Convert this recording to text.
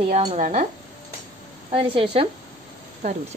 ചെയ്യാവുന്നതാണ്. അതിനുശേഷം.